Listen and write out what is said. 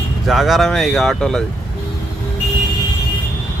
జాగారమే ఇక ఆటోలది.